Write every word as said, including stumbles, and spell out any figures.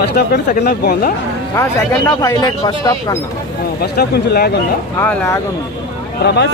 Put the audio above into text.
First half కంటే second half బాగుందా? Second half highlight first half కన్నా. ఫస్ట్ half కొంచెం లాగ్ ఉందా? లాగ్ ఉంది. ప్రభాస్.